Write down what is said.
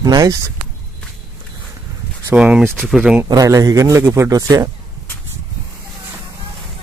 Nice. स' आं मिस्ट्रिफोरजों रायलायहैगोन लोगोफोर दसे।